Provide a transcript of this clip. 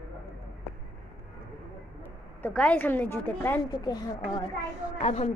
तो गाइस हमने जूते पहन चुके हैं और अब हम।